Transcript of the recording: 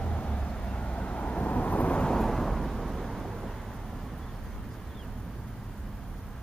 (no speech)